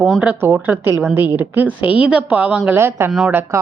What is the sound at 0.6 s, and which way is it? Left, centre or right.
A woman's voice, right.